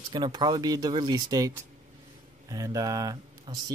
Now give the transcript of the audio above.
It's going to probably be the release date. And I'll see.